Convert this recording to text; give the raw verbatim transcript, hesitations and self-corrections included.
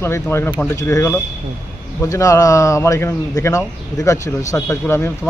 এই তোমার এখানে ফোনটা চুরি হয়ে গেল। বলছে না, আমার এখানে দেখে নাও, অধিকার ছিল সার্চ ফার্চ করে আমি তোমার।